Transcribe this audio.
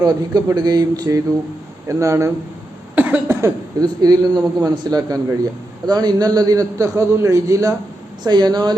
വധിക്കപ്പെടുകയും ചെയ്തു എന്നാണ് ഇതിൽ നിന്ന് നമുക്ക് മനസ്സിലാക്കാൻ കഴിയുക. അതാണ് ഇന്നല്ലദീന ഇത്തഖദുൽ ഇജ്ല സയനാലു.